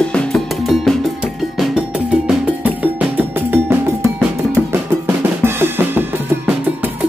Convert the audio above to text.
(no speech)